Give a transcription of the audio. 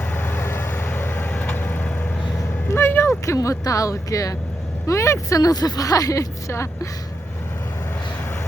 Ну, йолки-моталки. Ну як це називається?